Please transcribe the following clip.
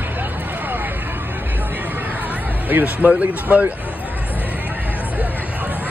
Look at the smoke, look at the smoke.